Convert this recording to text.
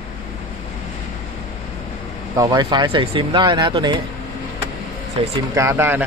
ต่อ Wi-Fi ใส่ซิมได้นะฮะตัวนี้ ใส่ซิมการ์ดได้นะ